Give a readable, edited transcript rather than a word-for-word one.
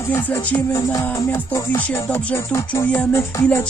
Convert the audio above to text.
Więc lecimy na miasto i się dobrze tu czujemy. I lecimy.